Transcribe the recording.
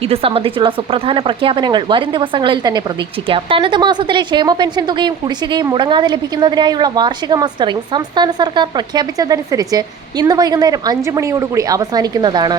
ഇത് സംബന്ധിച്ചുള്ള സുപ്രധാന പ്രഖ്യാപനങ്ങൾ വരും ദിവസങ്ങളിൽ തന്നെ പ്രതീക്ഷിക്കാം. തനത് മാസത്തിലെ ക്ഷേമ പെൻഷൻ തുകയും കുടിശ്ശികയും മുടങ്ങാതെ ലഭിക്കുന്നതിനായുള്ള വാർഷിക മസ്റ്ററിംഗ് സംസ്ഥാന സർക്കാർ പ്രഖ്യാപിച്ചതനുസരിച്ച് ഇന്ന് വൈകുന്നേരം 5 മണിയോടുകൂടി അവസാനിക്കുന്നതാണ്.